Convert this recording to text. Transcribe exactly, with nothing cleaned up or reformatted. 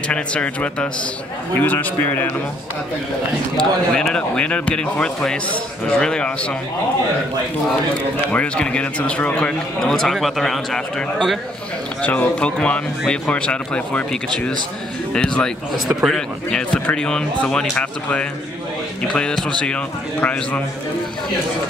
Lieutenant Surge with us. He was our spirit animal. We ended up we ended up getting fourth place. It was really awesome. We're just gonna get into this real quick, and we'll talk Okay. about the rounds after. Okay. So Pokemon, we of course had to play four Pikachus. It is like It's the pretty one. Yeah, it's the pretty one. It's the one you have to play. You play this one so you don't prize them.